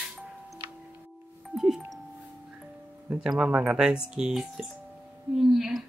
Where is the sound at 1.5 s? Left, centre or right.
Centre.